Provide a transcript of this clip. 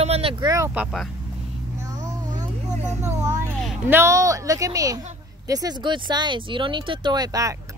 Them on the grill, Papa. No, I'll put on the water. No, look at me. This is good size. You don't need to throw it back.